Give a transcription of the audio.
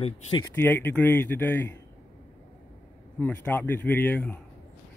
It's 68 degrees today. I'm gonna stop this video.